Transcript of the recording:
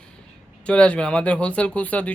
চলে আসবেন। আমাদের হোলসেল খুচরা দুই।